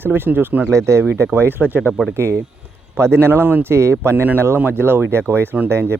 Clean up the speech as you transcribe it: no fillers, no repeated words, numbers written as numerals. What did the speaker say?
వయసుల విషయం చూసుకున్నట్లయితే వీటి యొక్క వయసులు వచ్చేటప్పటికి 10 నెలల నుంచి 12 నెలల మధ్యలో వీటి యొక్క వయసులు ఉంటాయని చెప్పి.